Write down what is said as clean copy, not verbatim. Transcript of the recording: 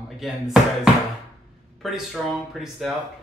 Again, this guy's pretty strong, pretty stout.